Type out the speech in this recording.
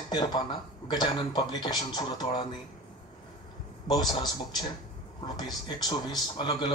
70 પાના, ગજાનન પબ્લિકેશન સુરતવાળાની બહુ સરસ બુક છે. રૂપીસ 120. અલગ અલગ.